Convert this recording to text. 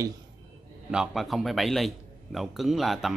Đọt là 0,7 ly, độ cứng là tầm.